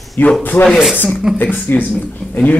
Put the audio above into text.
Your player, excuse me, and you.